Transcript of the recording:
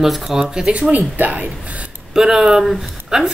Was called. I think somebody died. But I'm just